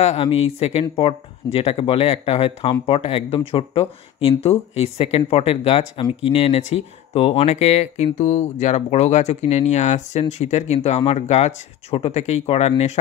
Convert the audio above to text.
আমি এই সেকেন্ড পট যেটাকে বলে, একটা হয় থাম পট একদম ছোট্ট, কিন্তু এই সেকেন্ড পটের গাছ আমি কিনে এনেছি। তো অনেকে কিন্তু যারা বড় গাছও কিনে নিয়ে আসছেন শীতের, কিন্তু আমার গাছ ছোট থেকেই করার নেশা।